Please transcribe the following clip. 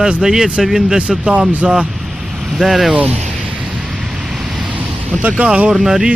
Здається, він десь отам за деревом. Отака горна річ.